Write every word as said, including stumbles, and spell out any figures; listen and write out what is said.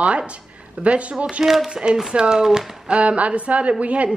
Vegetable chips, and so um, I decided we hadn't